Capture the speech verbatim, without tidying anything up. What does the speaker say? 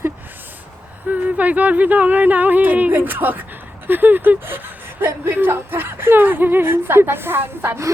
ไปก่อนพี่น้องเลยหนาวแฮง เพนกวินช็อก เพนกวินช็อกค่ะ หนาวแฮง สั่นทั้งทางสั่น